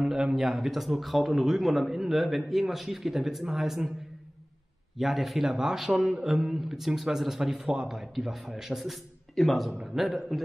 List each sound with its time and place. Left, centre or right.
0.0 s a man's voice: centre
4.9 s a man's voice: centre